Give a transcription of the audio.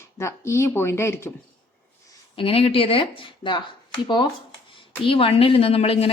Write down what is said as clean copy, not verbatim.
ഇതാ ഈ പോയിന്റ് ആയിരിക്കും. എങ്ങനെ കിട്ടിയത്? ഇതാ ഇപ്പോൾ ഈ വണ്ണിൽ നിന്ന് നമ്മളിങ്ങനെ.